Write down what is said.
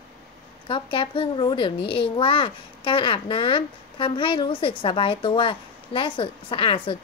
ก๊อบแก๊ปเพิ่งรู้เดี๋ยวนี้เองว่าการอาบน้ำทำให้รู้สึกสบายตัวและสะอาดสด